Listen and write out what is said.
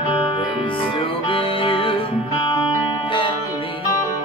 There will still be you and me.